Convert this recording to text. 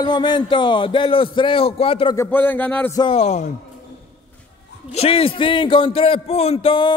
El momento de los 3 o 4 que pueden ganar son Chistín con 3 puntos.